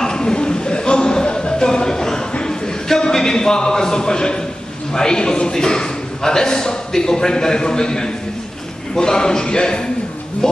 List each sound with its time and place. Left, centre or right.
0.0 s a sound: centre
4.9 s a man's voice: centre
10.4 s music: centre